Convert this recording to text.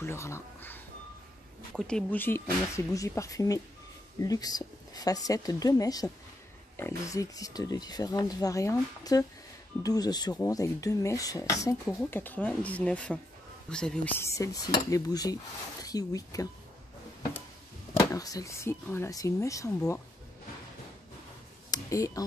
Couleur là. Côté bougies, on a ces bougies parfumées luxe facette de mèches. Elles existent de différentes variantes. 12 sur 11 avec deux mèches, 5,99 €. Vous avez aussi celle-ci, les bougies Triwick. Alors celle-ci, voilà, c'est une mèche en bois. Et en